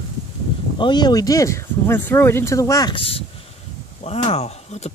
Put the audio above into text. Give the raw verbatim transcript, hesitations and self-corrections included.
Oh yeah, we did. We went through it into the wax. Wow, look at the